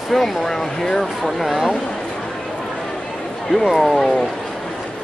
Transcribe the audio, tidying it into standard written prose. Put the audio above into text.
Film around here for now. Dumo.